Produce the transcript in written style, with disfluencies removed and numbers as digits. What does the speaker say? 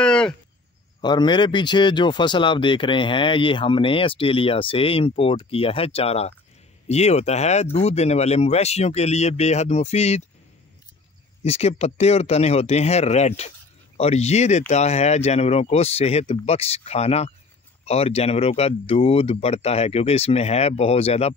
और मेरे पीछे जो फसल आप देख रहे हैं, ये हमने ऑस्ट्रेलिया से इंपोर्ट किया है चारा। ये होता है दूध देने वाले मवेशियों के लिए बेहद मुफीद। इसके पत्ते और तने होते हैं रेड और ये देता है जानवरों को सेहत बख्श खाना और जानवरों का दूध बढ़ता है, क्योंकि इसमें है बहुत ज़्यादा।